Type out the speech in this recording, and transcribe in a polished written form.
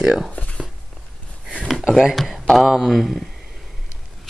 2. Okay.